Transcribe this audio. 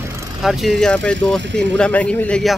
हर चीज़ यहाँ पे 2 से 3 गुना महंगी मिलेगी।